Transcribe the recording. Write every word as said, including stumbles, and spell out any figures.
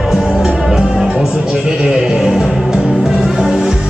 El famoso Cherere.